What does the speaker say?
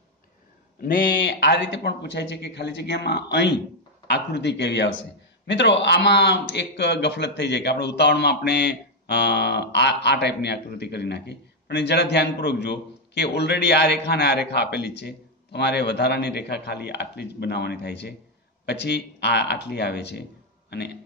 ને આ રીતે પણ પૂછાય છે કે ખાલી જગ્યામાં અહીં આકૃતિ કેવી આવશે. મિત્રો, આમાં એક ગફલત થઈ જાય કે આપણે ઉતાવળમાં આપણે આ ટાઈપની આકૃતિ કરી નાખી, પણ જરા ધ્યાનપૂર્વક જુઓ કે ઓલરેડી આ રેખા અને આ રેખા આપેલી જ છે. તમારે વધારાની રેખા ખાલી આટલી જ બનાવવાની થાય છે. પછી આ આટલી આવે છે અને